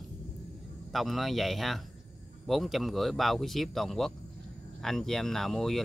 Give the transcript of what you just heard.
Tông nó vậy ha, 450 bao phí ship toàn quốc. Anh chị em nào mua.